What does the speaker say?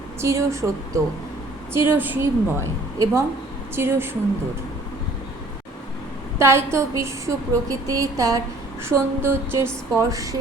চিরসত্য, চিরশিবময় এবং চিরসুন্দর। তাই তো বিশ্ব প্রকৃতি তার সৌন্দর্যের স্পর্শে।